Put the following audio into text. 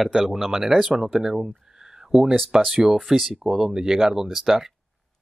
De alguna manera eso, a no tener un espacio físico donde llegar, donde estar.